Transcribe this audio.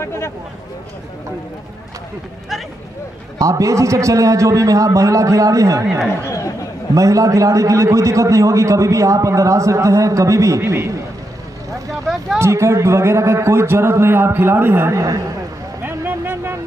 आप बेझिझक चले हैं, जो भी महिला खिलाड़ी हैं, महिला खिलाड़ी के लिए कोई दिक्कत नहीं होगी, कभी भी आप अंदर आ सकते हैं, कभी भी टिकट वगैरह का कोई जरूरत नहीं, आप खिलाड़ी हैं।